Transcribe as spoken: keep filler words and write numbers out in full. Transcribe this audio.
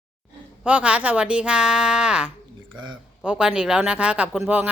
พ่อขาสวัสดีค่ะ สวัสดีครับ พบกันอีกแล้วนะคะ กับคุณพ่อ